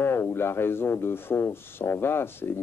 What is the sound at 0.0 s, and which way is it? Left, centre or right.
A man's voice, left.